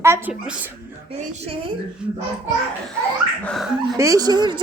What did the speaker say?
Ev çökmüş. Beyşehir. Beyşehir.